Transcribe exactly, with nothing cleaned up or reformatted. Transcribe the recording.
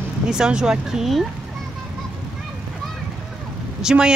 Em São Joaquim. De manhã.